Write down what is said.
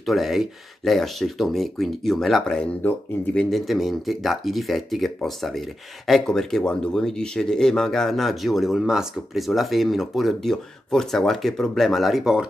Lei, lei ha scelto me, quindi io me la prendo indipendentemente dai difetti che possa avere. Ecco perché quando voi mi dicete, ma mannaggia, io volevo il maschio, ho preso la femmina, oppure oddio, forse qualche problema la riporto.